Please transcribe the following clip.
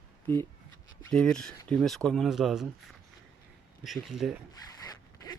Bir devir düğmesi koymanız lazım. Bu şekilde.